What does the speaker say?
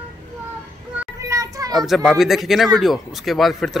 अब जब भाभी देखेगी ना वीडियो, उसके बाद फिर।